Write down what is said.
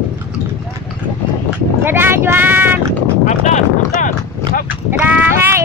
Dadah, Juan. Hamdan, Hamdan. Dadah, hey.